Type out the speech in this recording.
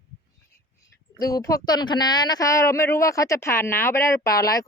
ดูพวกต้นคะน้านะคะ เราไม่รู้ว่าเขาจะผ่านหนาวไปได้หรือเปล่าหลาย